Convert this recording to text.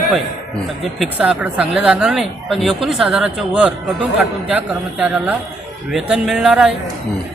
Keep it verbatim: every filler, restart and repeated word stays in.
रुपये, म्हणजे फिक्स आकडा सांगला जाणार नाही, पण एकोणीस हजाराच्या वर कटून काटून त्या कर्मचाऱ्याला वेतन मिळणार आहे.